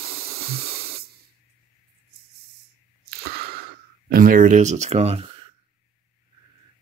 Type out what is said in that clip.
And there it is, it's gone.